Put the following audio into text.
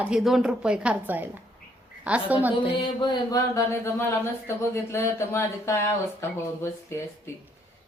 हे 2 रुपये खर्चायला असं आता म्हणतोय. तुम्ही बहीण भावंडाने जर मला नसतं बघितलं तर माझी काय अवस्था होऊन बसली असती.